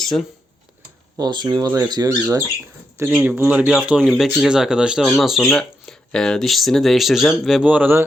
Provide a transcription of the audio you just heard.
Olsun, yuvada yatıyor, güzel. Dediğim gibi bunları bir hafta 10 gün bekleyeceğiz arkadaşlar. Ondan sonra dişisini değiştireceğim. Ve bu arada